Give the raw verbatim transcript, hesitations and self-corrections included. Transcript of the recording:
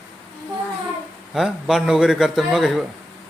हां, भांडणं वगैरे करतात मग?